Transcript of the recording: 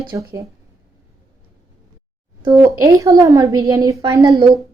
চোখে। তো এই হলো আমার বিরিয়ানির ফাইনাল লুক।